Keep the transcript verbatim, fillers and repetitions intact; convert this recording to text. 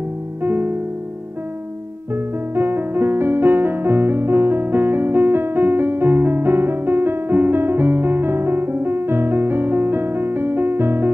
(no speech)